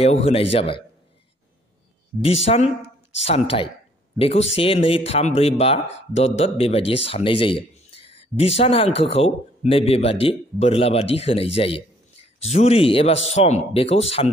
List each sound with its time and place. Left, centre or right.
0.0 s speech: left
2.2 s speech: left